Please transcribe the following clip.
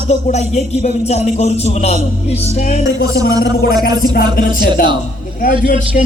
కూడా ఏకీభవించాలని కోరుచూ ఉన్నాను. Please stand. కోసం మనందరం కూడా కలిసి ప్రార్థన చేద్దాం. The graduates can